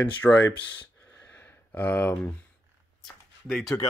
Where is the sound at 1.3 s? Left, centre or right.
Left.